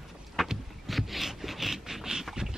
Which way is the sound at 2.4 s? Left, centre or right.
Right.